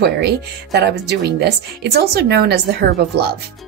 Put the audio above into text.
that I was doing this. It's also known as the herb of love.